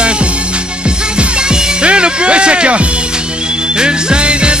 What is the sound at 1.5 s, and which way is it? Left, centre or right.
Music, right.